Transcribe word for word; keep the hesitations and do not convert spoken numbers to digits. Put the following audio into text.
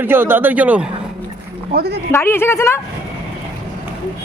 চলো, তাড়াতাড়ি চলো। গাড়ি এসে গেছে না?